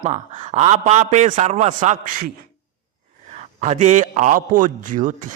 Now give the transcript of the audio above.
ఆ పాపే సర్వసాక్షి, అదే ఆపోజ్యోతి.